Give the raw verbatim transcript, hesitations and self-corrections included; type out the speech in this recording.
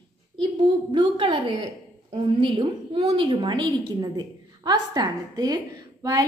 ഈ blue colour ഒന്നിലും മൂന്നിലുമാണ് ഇരിക്കുന്നത്. ആ സ്ഥാനത്ത്.